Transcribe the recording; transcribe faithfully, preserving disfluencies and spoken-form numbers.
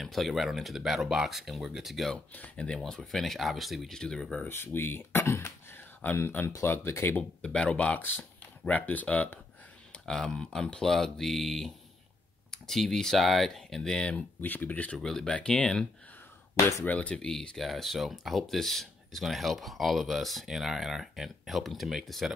And plug it right on into the BattlBox, and we're good to go. And then once we're finished, obviously we just do the reverse. We un unplug the cable, the BattlBox, wrap this up, um, unplug the T V side, and then we should be able just to reel it back in with relative ease, guys. So I hope this is gonna help all of us in our, in our, in helping to make the setup.